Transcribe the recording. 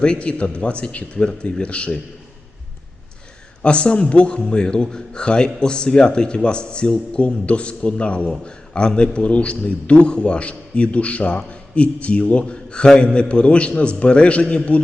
Та 24 вірші. А сам Бог миру хай освятить вас цілком досконало, а непорушний дух ваш і душа, і тіло хай непорочно збережені будуть.